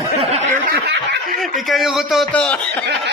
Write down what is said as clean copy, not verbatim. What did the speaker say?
Ikaw yung utoto.